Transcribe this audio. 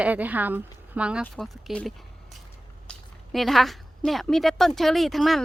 Det har mange forskellige นี่นะคะ เนี่ยมีแต่ต้นเชอร์รี่ทั้งนั้น.